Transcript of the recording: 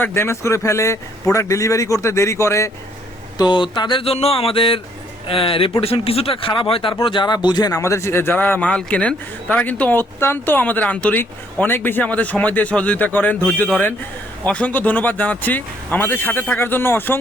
Damage করে ফেলে, product delivery করতে দেরি করে, তো তাদের জন্য আমাদের রেপুটেশন কিছুটা খারাপ হয়। তারপর যারা বুঝেন, আমাদের যারা মাল কেনেন তারা কিন্তু অত্যন্ত আমাদের আন্তরিক, অনেক বেশি আমাদের সময় দিয়ে সহযোগিতা করেন, ধৈর্য ধরেন। অসংখ্য ধন্যবাদ জানাচ্ছি আমাদের সাথে থাকার জন্য। অসংখ্য।